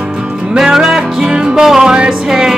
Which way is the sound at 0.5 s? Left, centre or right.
Centre.